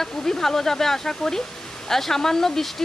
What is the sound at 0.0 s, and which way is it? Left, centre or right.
Speech, centre.